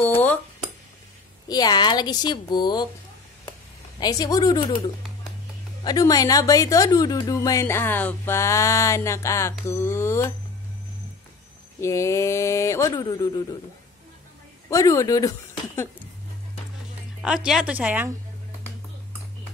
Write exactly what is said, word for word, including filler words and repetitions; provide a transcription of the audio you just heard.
Iya, lagi sibuk. Lagi sibuk, aduh, aduh, aduh, aduh. Aduh, main apa itu? Aduh, aduh, aduh, main apa anak aku? Ye, waduh, aduh, aduh, aduh, aduh. Waduh, aduh, aduh. Oh, jatuh sayang.